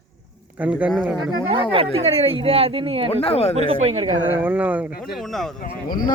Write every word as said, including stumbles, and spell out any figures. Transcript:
கண்ணு கண்ணு. கத்தி கிடக்குற இது அதுன்னு குறுக்க போய் கிடக்காத. ஒன்றா. ஒன்றும் ஆகுது.